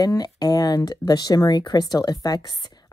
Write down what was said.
And the shimmery crystal effects.